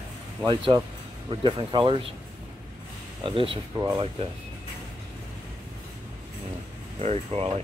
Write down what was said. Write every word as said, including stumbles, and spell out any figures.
Lights up with different colors. Uh, this is cool. I like this. Yeah, very cool. I like.